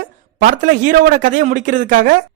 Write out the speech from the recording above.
படத்துல ஹீரோவோட கதையை முடிக்கிறதுக்காக.